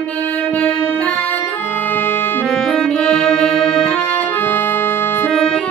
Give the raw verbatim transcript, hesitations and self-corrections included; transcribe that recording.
में मिलता जो, युग में मिलता जो।